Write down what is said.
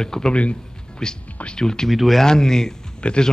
Ecco, proprio in questi ultimi 2 anni per te sono